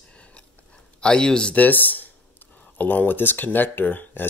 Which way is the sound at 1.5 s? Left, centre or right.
Left.